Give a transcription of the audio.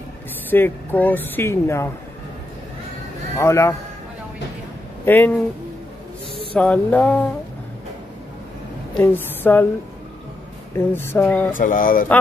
Se cocina. Hola. Hola, buen día. Ensaladas.